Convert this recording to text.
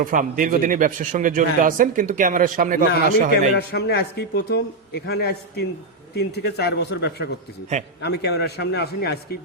Farm দীর্ঘদিনই ব্যবসার সঙ্গে জড়িত আছেন, কিন্তু ক্যামেরার সামনে কখনো আসা হয় নাই। ক্যামেরার সামনে আজকেই প্রথম। এখানে আজ 3 থেকে 4 বছর ব্যবসা করতেছি। হ্যাঁ। আমি ক্যামেরার সামনে আসিনি, আজকেই।